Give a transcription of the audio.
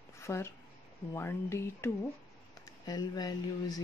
For 1d2, L value is